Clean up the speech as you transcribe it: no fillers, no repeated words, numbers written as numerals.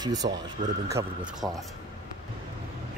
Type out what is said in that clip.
Fuselage would have been covered with cloth.